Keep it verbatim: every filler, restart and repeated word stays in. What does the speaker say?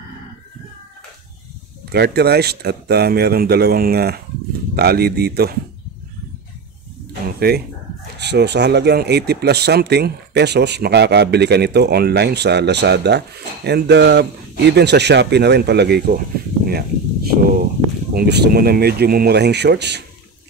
Garterized at uh, meron dalawang uh, tali dito. Okay. So sa halagang eighty plus something pesos, makakabili ka nito online sa Lazada and uh, even sa Shopee na rin palagay ko. Yan. So kung gusto mo na medyo mumurahing shorts,